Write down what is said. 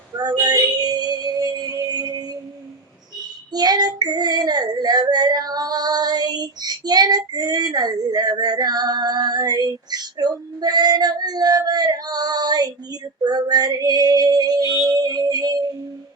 இருப்பவரே, எனக்கு நல்லவராய், எனக்கு நல்லவராய், ரொம்ப நல்லவராய் இருப்பவரே.